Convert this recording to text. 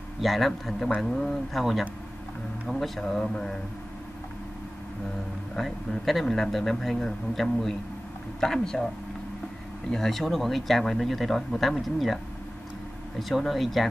Dài lắm, thành các bạn cứ tha hồ nhập, không có sợ mà ấy. Cái này mình làm từ năm 2018 hay sao, bây giờ hệ số nó vẫn y chang vậy, nó chưa thay đổi, 18 19 gì đó, hệ số nó y chang.